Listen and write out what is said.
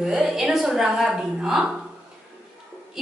என்ன சொல்றாங்க அப்படின்னா,